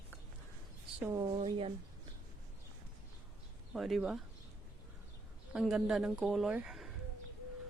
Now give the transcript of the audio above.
So, yan. O, di ba? Ang ganda ng color.